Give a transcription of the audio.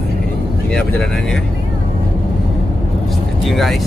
Ini lah perjalanannya. Stay tune guys.